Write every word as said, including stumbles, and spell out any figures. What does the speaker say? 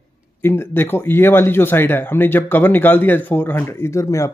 इन देखो ये वाली जो साइड है, हमने जब कवर निकाल दिया फोर हंड्रेड, इधर मैं आप।